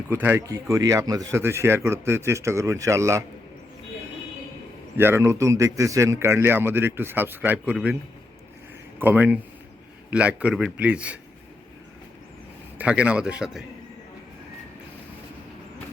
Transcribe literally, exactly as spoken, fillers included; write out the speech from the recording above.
কোথায় কি করি আপনাদের সাথে শেয়ার করতে চেষ্টা করবো ইনশাআল্লাহ। যারা নতুন দেখতেছেন, কাইন্ডলি আমাদের একটু সাবস্ক্রাইব করবেন, কমেন্ট, লাইক করবেন প্লিজ। থাকেন আমাদের সাথে।